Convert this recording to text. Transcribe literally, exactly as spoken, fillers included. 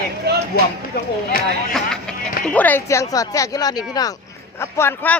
บวมคือจังโองไง ผู้ใดเสียงสอดแทรกอยู่รอนี่พี่น้องเอาปอนคว้า